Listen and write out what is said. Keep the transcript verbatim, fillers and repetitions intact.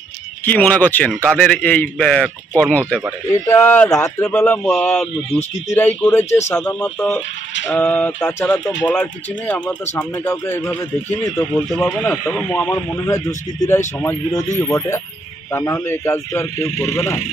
কি মনে করছেন কাদের এই আহ, কর্ম হতে পারে? এটা রাত্রেবেলা আহ, দুষ্কৃতীরাই করেছে সাধারণত। আহ, তাছাড়া তো বলার কিছু নেই। আমরা তো সামনে কাউকে এভাবে দেখিনি, তো বলতে পারবো না। তবে ম- আমার মনে হয় দুষ্কৃতীরাই সমাজ বিরোধী বটে, তা না হলে এ কাজ তো আর কেউ করবে না।